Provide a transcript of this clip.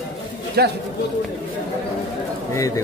Jas.